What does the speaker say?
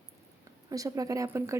अशा प्रकारे आपण.